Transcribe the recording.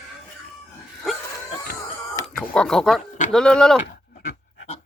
เข้ากล้อง เข้ากล้อง เร็วๆ เร็วๆ